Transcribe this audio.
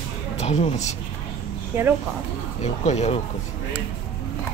だるまじ。やろうか。やろうか、やろうか。